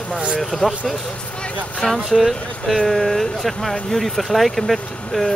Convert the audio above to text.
Maar gedachten gaan ze zeg maar, jullie vergelijken met